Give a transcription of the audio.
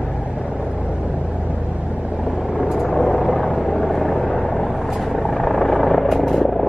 (no speech)